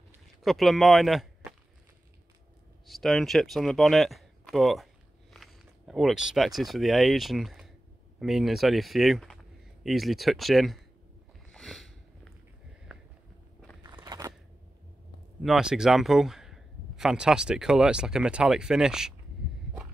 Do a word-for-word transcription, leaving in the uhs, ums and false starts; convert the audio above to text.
A couple of minor stone chips on the bonnet, but all expected for the age, and I mean there's only a few, easily touching. Nice example, fantastic colour, it's like a metallic finish.